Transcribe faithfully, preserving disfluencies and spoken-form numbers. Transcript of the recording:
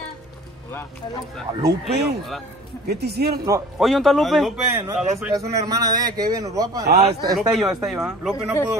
Hola. Lupe. ¿Qué te hicieron? No, oye, ¿dónde está Lupe? Lupe, no, es, es una hermana de ella que vive en Uruapan. Ah, este, este yo, este yo, ah. Lupe no pudo.